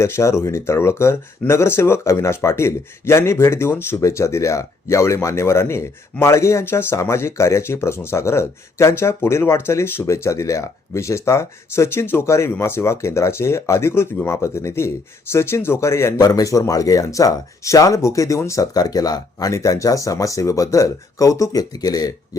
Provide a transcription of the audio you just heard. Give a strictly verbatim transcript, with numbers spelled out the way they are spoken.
अध्यक्षा रोहिणी तळवळकर, नगरसेवक अविनाश पाटील यांनी भेट देऊन शुभेच्छा दिल्या. यावेळी मान्यवरांनी माळगे यांच्या सामाजिक कार्याची प्रशंसा करत त्यांच्या पुढील वाटचालीस शुभेच्छा दिल्या. विशेषतः सचिन जोकारे विमा सेवा केंद्राचे अधिकृत विमा प्रतिनिधी सचिन जोकारे यांनी परमेश्वर माळगे यांचा शाल, बुके देऊन सत्कार केला आणि त्यांच्या समाजसेवेबद्दल कौतुक व्यक्त केले.